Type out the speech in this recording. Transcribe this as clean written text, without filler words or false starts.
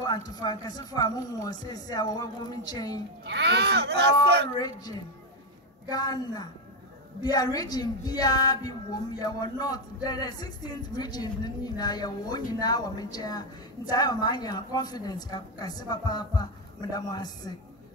Antofo akɛsefo a muhu wɔn seesei a wɔwɔ me nkyɛn yi, wofi all region Ghana bia, region biara bi wɔ mu. Yɛwɔ North dɛrɛ 16th region no nyinaa, yɛwɔ wɔn nyinaa wɔ me nkyɛn ha, nti ayɛ ma anya confidence kɛse papaapa. Meda mo ase.